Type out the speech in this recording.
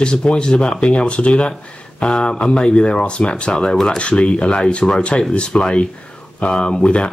Disappointed about being able to do that, and maybe there are some apps out there will actually allow you to rotate the display without